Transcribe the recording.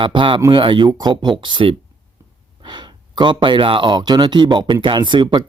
ภาพเมื่ออายุครบ60ก็ไปลาออกเจ้าหน้าที่บอกเป็นการซื้อประ